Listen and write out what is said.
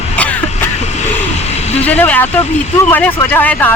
দুজনে এত ভীতু, মানে সোজা হয়ে।